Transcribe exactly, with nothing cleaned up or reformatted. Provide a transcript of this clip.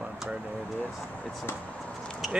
There it is. It's a